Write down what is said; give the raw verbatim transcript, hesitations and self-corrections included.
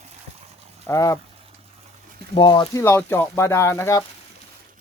อ่า บ่อที่เราเจาะบาดาลนะครับ